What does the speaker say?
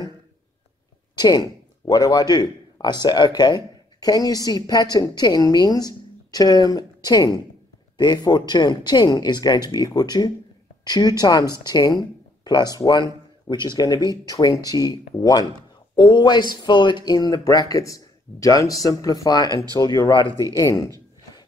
10. What do I do? I say, okay, can you see pattern 10 means term 10? Therefore, term 10 is going to be equal to 2 times 10 plus 1, which is going to be 21. Always fill it in the brackets. Don't simplify until you're right at the end.